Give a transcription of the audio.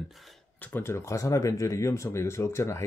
첫 번째로 과산화 벤조일의 위험성과 이것을 억제하는.